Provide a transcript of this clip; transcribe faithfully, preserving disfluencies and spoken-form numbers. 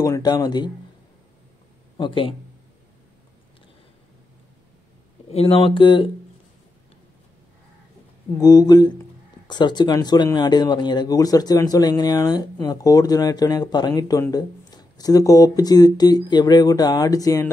കൊണ്ടിട്ടാൽ മതി. ഓക്കെ, ഇനി നമുക്ക് Google search console എങ്ങനെ ആഡ് ചെയ്തെന്ന് പറഞ്ഞുതരാം. Google search console എങ്ങനെയാണ് കോഡ് ജനറേറ്റ് ചെയ്യണമെന്നൊക്കെ പറഞ്ഞിട്ടുണ്ട്. ഇത് കോപ്പി ചെയ്തിട്ട് എവിടെ കൊണ്ട് ആഡ് ചെയ്യേണ്ട.